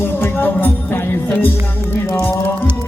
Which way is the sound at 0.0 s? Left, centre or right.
Left.